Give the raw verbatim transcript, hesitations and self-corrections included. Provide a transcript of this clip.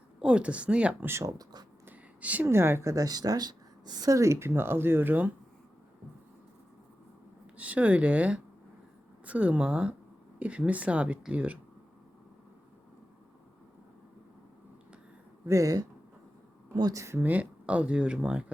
Ortasını yapmış olduk. Şimdi arkadaşlar sarı ipimi alıyorum. Şöyle tığıma ipimi sabitliyorum. Ve motifimi alıyorum arkadaşlar.